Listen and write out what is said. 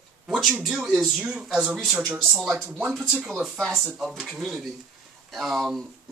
What you do is you, as a researcher, select one particular facet of the community.